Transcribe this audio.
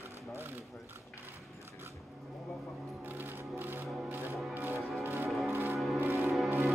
Bah ouais, mais il fallait.